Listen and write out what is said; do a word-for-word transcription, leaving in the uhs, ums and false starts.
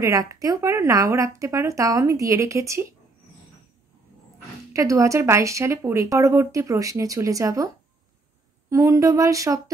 রাখতেও পারো, নাও রাখতে পারো, তাও আমি দিয়ে রেখেছি। এটা দু হাজার বাইশ সালে পড়ে। পরবর্তী প্রশ্নে চলে যাব। মুন্ডমাল শব্দ।